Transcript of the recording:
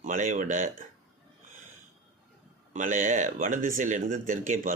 மலையை வடதிசையிலிருந்து தெற்கே.